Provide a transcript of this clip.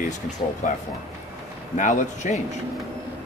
Control platform. Now let's change.